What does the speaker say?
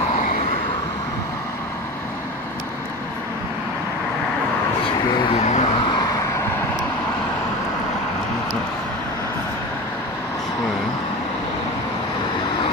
Building there. Train.